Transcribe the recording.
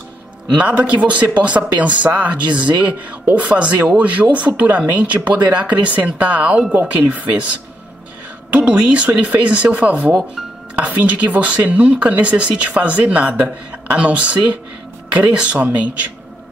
Nada que você possa pensar, dizer ou fazer hoje ou futuramente poderá acrescentar algo ao que ele fez. Tudo isso ele fez em seu favor, a fim de que você nunca necessite fazer nada, a não ser crer somente.